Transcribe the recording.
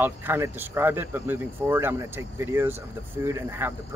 I'll kind of describe it, but moving forward, I'm going to take videos of the food and have the